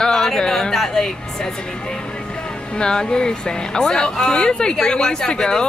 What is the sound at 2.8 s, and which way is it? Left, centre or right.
Speech, centre.